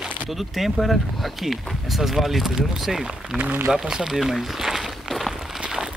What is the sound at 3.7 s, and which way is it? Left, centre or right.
Speech, centre.